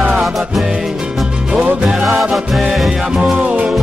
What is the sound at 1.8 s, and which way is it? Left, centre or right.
Music, centre.